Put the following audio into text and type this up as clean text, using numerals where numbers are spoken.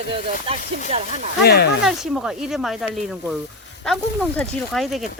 딱 심자를 하나. 예. 하나를 심어가 이래 많이 달리는 거예요. 땅콩 농사 지러 가야 되겠다.